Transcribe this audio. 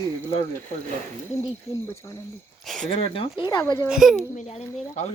ఎగులాడు ఎక్కువ ఎగులాడుతుంది. దగ్గర కట్టినా? తీరా. మీ డాడీ.